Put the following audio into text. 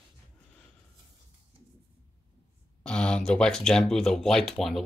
The wax jambu, the white one, the